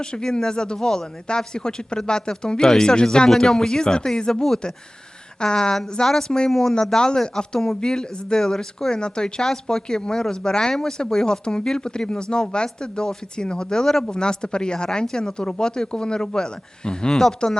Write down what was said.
Що він незадоволений. Та всі хочуть придбати автомобіль і все і забути життя на ньому просто, їздити і забути. Зараз ми йому надали автомобіль з дилерської на той час, поки ми розбираємося, бо його автомобіль потрібно знов вести до офіційного дилера, бо в нас тепер є гарантія на ту роботу, яку вони робили. Тобто на